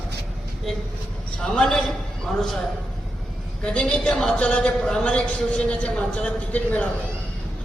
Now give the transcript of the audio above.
एक सामान्य माणूस आहे, कधी नाही त्या माणसाला, त्या प्रामाणिक शिवसेनेच्या माणसाला तिकीट मिळालं.